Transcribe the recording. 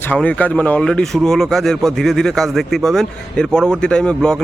ছাউনির কাজ মানে অলরেডি শুরু হলো কাজ, এরপর ধীরে ধীরে কাজ দেখতেই পাবেন। এর পরবর্তী টাইমে ব্লক।